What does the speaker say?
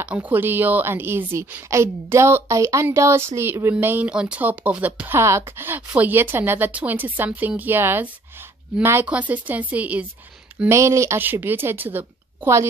Nkuliyo, and Easy. I undoubtedly remain on top of the pack for yet another 20-something years. My consistency is mainly attributed to the quality.